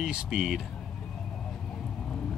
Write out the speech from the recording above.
Speed.